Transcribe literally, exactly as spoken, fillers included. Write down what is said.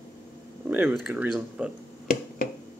Maybe with good reason, but.